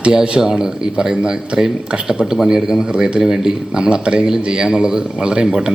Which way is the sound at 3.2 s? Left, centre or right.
Centre.